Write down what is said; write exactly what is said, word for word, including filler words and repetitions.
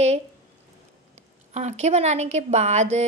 आंखें बनाने के बाद।